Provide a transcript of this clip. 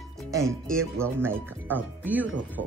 And it will make a beautiful